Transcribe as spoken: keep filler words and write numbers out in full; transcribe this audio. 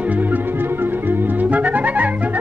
(no speech)